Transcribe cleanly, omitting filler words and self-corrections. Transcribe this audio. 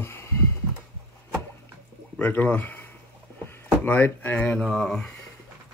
Regular light and.